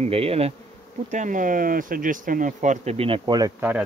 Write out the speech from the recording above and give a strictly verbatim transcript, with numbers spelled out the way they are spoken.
Lângă ele, putem să gestionăm foarte bine colectarea.